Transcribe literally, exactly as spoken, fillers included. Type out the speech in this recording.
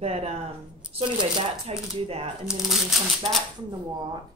But, um, so anyway, that's how you do that. And then when he comes back from the walk,